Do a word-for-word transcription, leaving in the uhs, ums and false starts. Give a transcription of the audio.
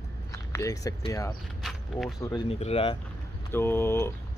देख सकते हैं आप, वो सूरज निकल रहा है। तो।